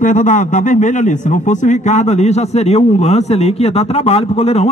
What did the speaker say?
Da vermelha ali. Se não fosse o Ricardo ali, já seria um lance ali que ia dar trabalho pro goleirão.